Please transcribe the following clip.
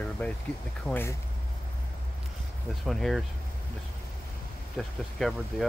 Everybody's getting acquainted. This one here's just discovered the